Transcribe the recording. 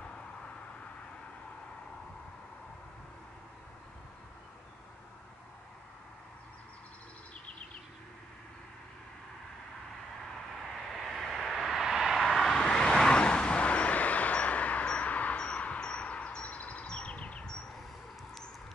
(no speech)